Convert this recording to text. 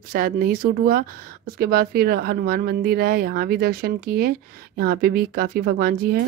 शायद नहीं सूट हुआ। उसके बाद फिर हनुमान मंदिर है, यहाँ भी दर्शन किए, यहाँ पे भी काफ़ी भगवान जी हैं।